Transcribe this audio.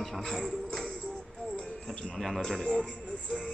调小，它只能亮到这里了。